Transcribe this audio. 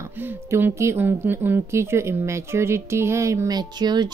क्योंकि उनकी जो इमेच्योरिटी है, इमेच्योर।